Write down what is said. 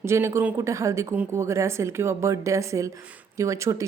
जेणेकरून कुठे हळदी कुंकू वगैरे असेल किंवा बर्थडे असेल किंवा छोटी.